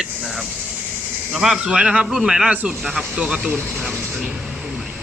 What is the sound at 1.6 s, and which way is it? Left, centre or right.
Speech, centre.